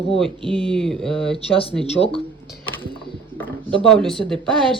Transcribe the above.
І часничок. Добавлю сюди перчик.